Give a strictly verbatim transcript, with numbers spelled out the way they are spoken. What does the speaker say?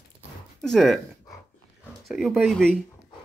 Is it? Is that your baby?